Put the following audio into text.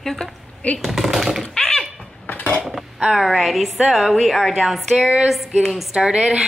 Alrighty, so we are downstairs getting started.